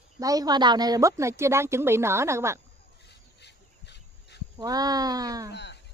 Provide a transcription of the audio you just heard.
Đây hoa đào này là búp này chưa đang chuẩn bị nở nè các bạn. Wow.